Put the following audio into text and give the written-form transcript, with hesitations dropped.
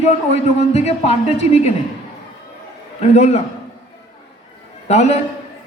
জন ওই দোকান থেকে পার ডে চিনি কেনে, আমি ধরলাম। তাহলে